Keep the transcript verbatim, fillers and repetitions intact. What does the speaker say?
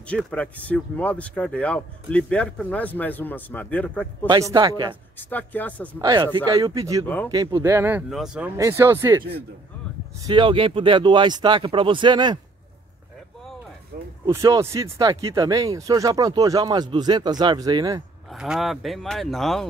Pedir para que se o Imóveis Cardeal libere para nós mais umas madeiras para que possamos estaca. Estaquear essas essas Aí, ó, fica aí o pedido. Tá, quem puder, né? Nós vamos. Hein, seu Alcides? Se alguém puder doar estaca para você, né? É bom, é. O seu Alcides está aqui também. O senhor já plantou já umas duzentas árvores aí, né? Ah, bem mais não.